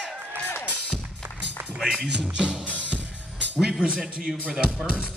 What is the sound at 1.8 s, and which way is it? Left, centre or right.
Speech, centre.